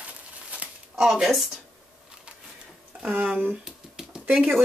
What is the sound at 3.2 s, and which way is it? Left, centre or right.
Speech, right.